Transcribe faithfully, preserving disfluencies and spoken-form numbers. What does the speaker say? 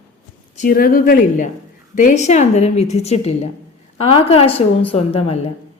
ചിറകുകളില്ല, ദേശാന്തരം വിധിച്ചിട്ടില്ല, ആകാശവും സ്വന്തമല്ല.